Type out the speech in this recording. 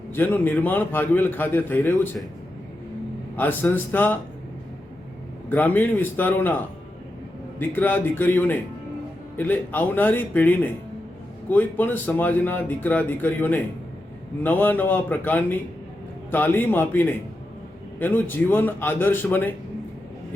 જેનું નિર્માણ ફાગવેલ ખાતે થઈ રહ્યું છે. આ સંસ્થા ગ્રામીણ વિસ્તારોના દીકરા દીકરીઓને, એટલે આવનારી પેઢીને, કોઈ પણ સમાજના દીકરા દીકરીઓને નવા નવા પ્રકારની તાલીમ આપીને એનું જીવન આદર્શ બને.